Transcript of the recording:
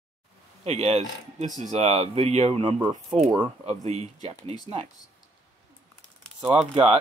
Hey guys, this is video number 4 of the Japanese snacks. So I've got